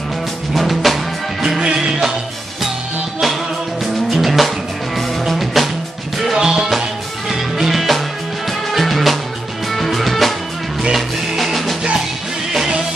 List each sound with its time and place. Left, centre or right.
0.5 s music: centre
3.8 s music: centre
6.3 s music: centre
12.5 s music: centre